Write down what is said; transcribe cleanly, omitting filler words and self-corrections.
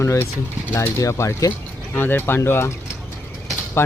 রয়েছে লালটিয়া পার্কে, আমাদের পান্ডুয়া।